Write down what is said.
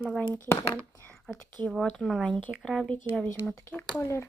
Маленький йде. Отакий от маленький крабик. Я візьму такий колір.